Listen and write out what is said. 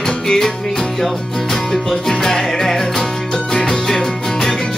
Get me off. We pushed it right at her, she was pretty sure. You can.